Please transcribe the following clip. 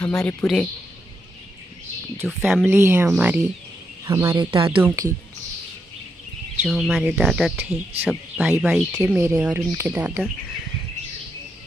हमारे पूरे जो फैमिली है हमारी, हमारे दादों की, जो हमारे दादा थे, सब भाई भाई थे मेरे और उनके दादा।